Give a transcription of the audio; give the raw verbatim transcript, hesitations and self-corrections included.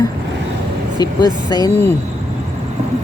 สิบเปอร์เซ็นต์